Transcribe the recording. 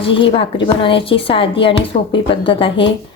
ही भाकरी बनवण्याची साधी आणि सोपी पद्धत आहे.